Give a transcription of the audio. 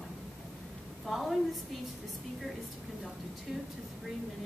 Following the speech, the speaker is to conduct a 2 to 3 minute